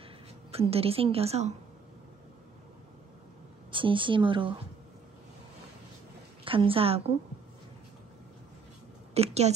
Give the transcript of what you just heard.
분들이 생겨서 진심으로 감사하고 느껴.